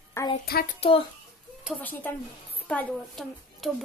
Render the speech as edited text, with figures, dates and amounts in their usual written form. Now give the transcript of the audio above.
Ale tak to właśnie tam wpadło. Tam to.